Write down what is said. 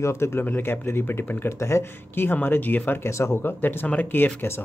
Of the glomerular capillary पे depend करता है कि हमारा GFR कैसा होगा, that is हमारा KF कैसा।